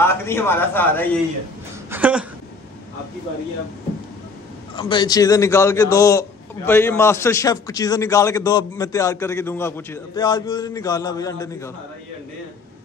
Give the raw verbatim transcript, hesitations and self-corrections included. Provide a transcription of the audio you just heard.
आखिरी हमारा सहारा यही है। आपकी बारी है। भाई चीजें निकाल के दो भाई, मास्टर शेफ को चीजें निकाल के दो, अब मैं तैयार करके दूंगा आपको चीजें। प्याज भी नहीं निकालना भाई, अंडे निकाल। सहारा ये अंडे हैं।